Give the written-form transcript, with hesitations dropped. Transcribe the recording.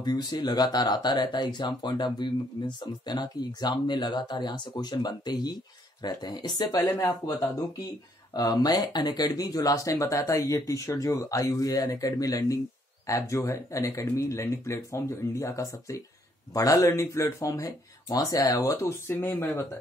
View से लगातार आता रहता है। Exam point of view में समझते हैं ना कि एग्जाम में लगातार यहाँ से क्वेश्चन बनते ही रहते हैं। इससे पहले मैं आपको बता दूं कि मैं अनअकैडमी जो लास्ट टाइम बताया था, ये टी शर्ट जो आई हुई है Unacademy learning app जो है, Unacademy learning platform जो इंडिया का सबसे बड़ा लर्निंग प्लेटफॉर्म है, वहां से आया हुआ। तो उससे मैं